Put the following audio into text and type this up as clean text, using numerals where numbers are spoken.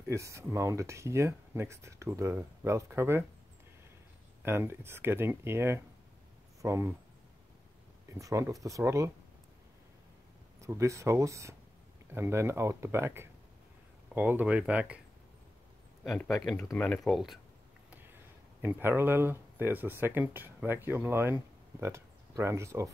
Is mounted here next to the valve cover, and it's getting air from in front of the throttle through this hose and then out the back, all the way back and back into the manifold. In parallel, there's a second vacuum line that branches off.